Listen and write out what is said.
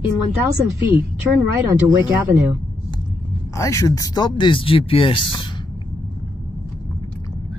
In 1,000 feet, turn right onto Wick Avenue. I should stop this GPS.